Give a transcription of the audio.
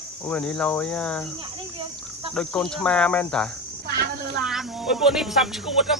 អូយនេះលយដូចកូនឆ្មាមែនតា អូយពួកនេះផ្សាំឈួត។